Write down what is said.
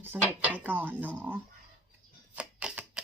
สนุกไปก่อนเนาะ